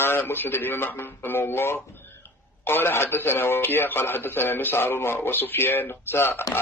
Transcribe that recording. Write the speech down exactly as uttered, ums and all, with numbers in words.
مسند الإمام أحمد رحمه الله. قال حدثنا وكيع قال حدثنا مسعر وسفيان.